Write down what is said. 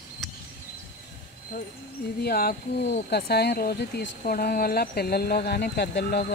ఇది ఆకు కషాయం రోజు తీసుకోవడం వల్ల పిల్లల్లో కానీ పెద్దల్లో.